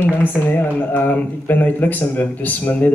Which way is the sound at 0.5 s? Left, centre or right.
Left.